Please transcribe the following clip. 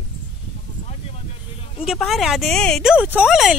இங்க பாரு, அது இது சோளம்.